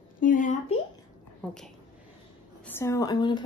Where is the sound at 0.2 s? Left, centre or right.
Left.